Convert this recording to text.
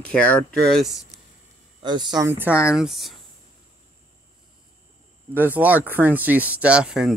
Characters sometimes there's a lot of cringy stuff in